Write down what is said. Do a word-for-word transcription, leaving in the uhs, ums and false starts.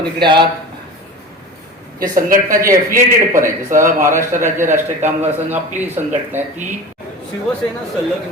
इकडे आत जे संघटना जी एफिलिएटेड पण आहे, जसं महाराष्ट्र राज्य राष्ट्रीय कामगार संघ आपली संघटना आहे ती. शिवसेना संलग्न.